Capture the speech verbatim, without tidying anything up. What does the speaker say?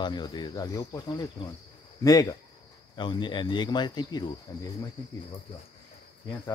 Ah, meu Deus, ali é o portão eletrônico. Nega. É, o, é nega, mas tem peru. É nega, mas tem peru. Aqui, ó. Quem entrar